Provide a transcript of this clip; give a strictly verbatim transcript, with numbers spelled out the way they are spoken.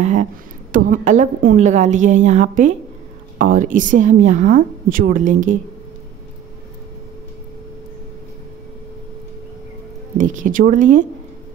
है। तो हम अलग ऊन लगा लिए हैं यहाँ पे और इसे हम यहाँ जोड़ लेंगे। देखिए जोड़ लिए।